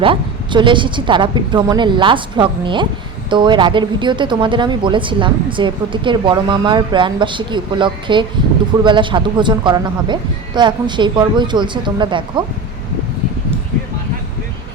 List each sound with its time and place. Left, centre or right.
0.0 s speech: right